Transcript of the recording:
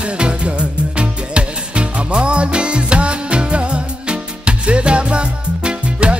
Never gone. Yes, I'm always on the run. Said I'm a